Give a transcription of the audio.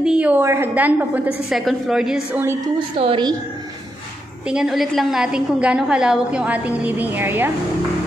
Be your hagdan papunta sa second floor. This is only two-story. Tingnan ulit lang natin kung gaano kalawak yung ating living area.